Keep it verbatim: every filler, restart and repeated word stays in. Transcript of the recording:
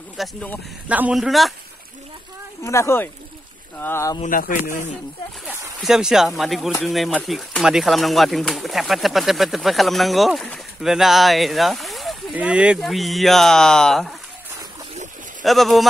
गुरगासिनो दङ। ना मोनदों ना मोनाखै? मोनाखै नों फिसा फिसा मादै गुरजुनाय माथि मादै खालामनांगौ, आथिंफोरखौ थेपा थेपा थेपा थेपा खालामनांगौ। बेना दा ए गैया। ए बाबु।